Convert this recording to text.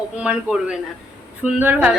অপমান করবে না, সুন্দরভাবে।